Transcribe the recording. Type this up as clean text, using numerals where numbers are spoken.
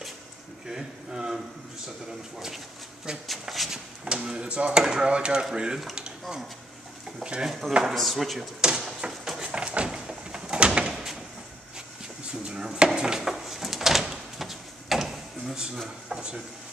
Okay, just set that on the floor. Okay. And it's all hydraulic operated. Oh. Okay. Oh, there's like a switch you have to. This one's an armful too. And this, let's see.